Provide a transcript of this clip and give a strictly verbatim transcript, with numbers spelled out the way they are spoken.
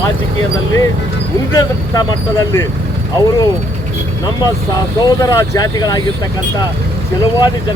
ರಾಜಕೀಯದಲ್ಲಿ ಉನ್ನತ ಮಟ್ಟದಲ್ಲಿ ಅವರು ನಮ್ಮ ಸಹೋದರ ಜಾತಿಗಳಾಗಿರ್ತಕ್ಕಂಥ ಚಲವಾದಿ.